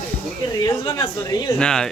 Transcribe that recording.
Reels বানাচ্ছো? Reels না।